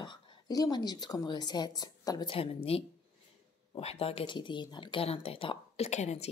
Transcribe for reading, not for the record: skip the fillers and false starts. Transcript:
اليوم راني جبت لكم recette طلبتها مني وحده، قالت لي ديرينا الكارانتيطا الكارانتي.